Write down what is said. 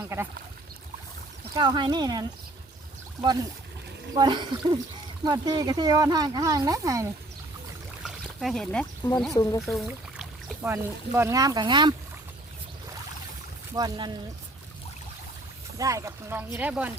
ก็ได้ เก้าให้นี่นั่น บอล บอลที่กับที่บอลห้างกับห้างได้ไงนี่ เคยเห็นเด้ บอนสูงก็สูง บอลงามกับงาม บอลนั่น ได้กับลองอยู่ได้บอล